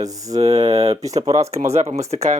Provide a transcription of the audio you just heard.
Після поразки Мазепи ми стикаємося.